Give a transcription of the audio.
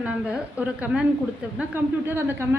நம்ம ஒரு கமாண்ட் கொடுத்தோம்னா கம்ப்யூட்டர் அந்த கமாண்ட்.